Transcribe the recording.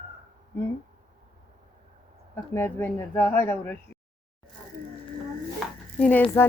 Hı? Bak merdivenler daha hala uğraşıyor. Yine eczane.